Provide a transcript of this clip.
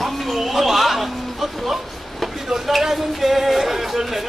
학교? 우리 놀러가는데. 놀러.